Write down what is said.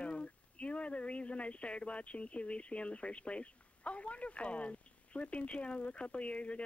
You are the reason I started watching QVC in the first place. Oh, wonderful. I was flipping channels a couple years ago.